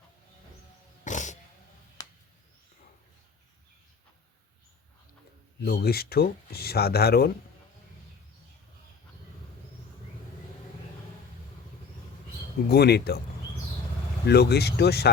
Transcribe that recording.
লঘিষ্ঠ সাধারণ গুণিতক, লঘিষ্ঠ।